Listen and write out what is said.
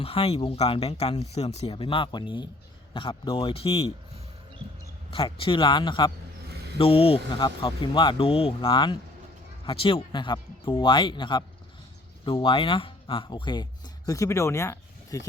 ให้วงการแบงก์กันเสื่อมเสียไปมากกว่านี้นะครับ โดยที่ แท็กชื่อร้านนะครับ ดูนะครับเขาพิมพ์ว่าดูร้าน ฮัชชิลนะครับ ดูไว้นะครับ ดูไว้นะอ่ะโอเค คือคลิปวิดีโอเนี้ยคือ